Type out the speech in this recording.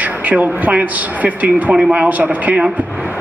Killed plants 15, 20 miles out of camp.